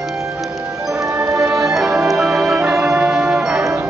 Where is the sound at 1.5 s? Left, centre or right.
Centre.